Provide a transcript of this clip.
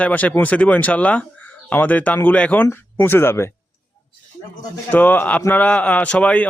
বাসায় পৌঁছে দিব ইনশাল্লাহ। আমাদের ত্রাণগুলো এখন পৌঁছে যাবে। তো আপনারা সবাই।